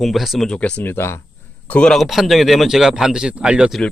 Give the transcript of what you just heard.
공부했으면 좋겠습니다. 그거라고 판정이 되면 제가 반드시 알려드릴.